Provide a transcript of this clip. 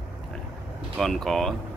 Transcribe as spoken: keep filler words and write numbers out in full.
Đấy. Còn có.